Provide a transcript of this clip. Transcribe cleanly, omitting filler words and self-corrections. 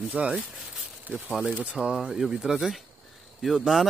हुन्छ है। यो फलेको छ, यो भित्र चाहिँ यो दाना।